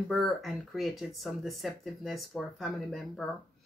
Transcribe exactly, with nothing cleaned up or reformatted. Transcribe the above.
And created some deceptiveness for a family member.